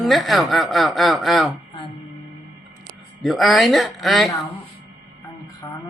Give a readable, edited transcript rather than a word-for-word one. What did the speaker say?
นะอ้าวอ้าวอ้าวอ้าวอ้าว อัน เดี๋ยวอายนะอาย น้ำอันขา